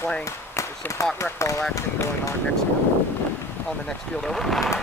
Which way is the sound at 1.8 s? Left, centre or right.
Left.